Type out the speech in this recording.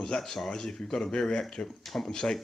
That size, if you've got a Variac to compensate.